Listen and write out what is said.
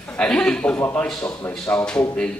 And he bought my bass off me, so I bought the